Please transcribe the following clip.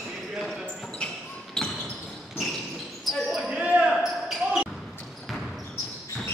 Oh yeah!